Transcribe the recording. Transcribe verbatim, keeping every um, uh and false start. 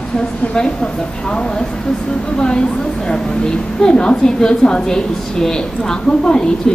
Just away from the palace to supervise the ceremony. 为了监督交接仪式，将国管理局。